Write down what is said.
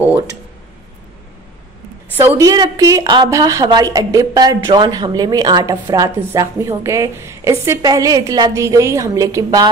Saudi अरब के आभा हवाई अड्डे पर ड्रोन हमले में 8 अफराद जख्मी हो गए। इससे पहले इतला दी गई हमले के बाद।